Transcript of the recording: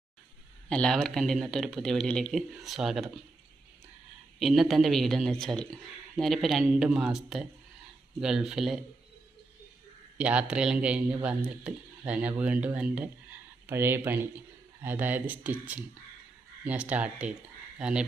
എല്ലാവർക്കും എന്റെ ഇന്നത്തെ ഒരു പുതിയ വീഡിയോയിലേക്ക് സ്വാഗതം. ഇന്നത്തെ എന്റെ വീടെന്ന് വെച്ചാൽ ഞാനിപ്പോൾ 2 മാസത്തെ ഗൾഫിലെ യാത്രയെല്ലാം കഴിഞ്ഞ് വന്നിട്ട് ഞാൻ വീണ്ടും എന്റെ പഴയ പണി, അതായത് സ്റ്റിച്ചിങ് ഞാൻ സ്റ്റാർട്ട് ചെയ്തു. കാരണം.